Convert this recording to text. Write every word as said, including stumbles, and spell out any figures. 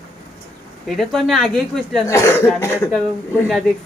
এটা তো আমি আগেই কইছিলাম, আমি একটা কন্যা দেখছি।